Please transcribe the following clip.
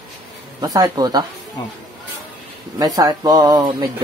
Masakit po ito? Oh. May sakit po, medyo.